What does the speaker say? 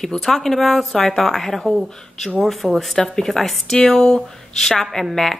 People talking about. So I thought I had a whole drawer full of stuff because I still shop at MAC.